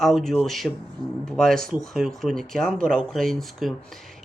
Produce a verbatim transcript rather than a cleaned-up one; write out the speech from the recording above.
Аудіо ще буває, слухаю "Хроніки Амбера" українською.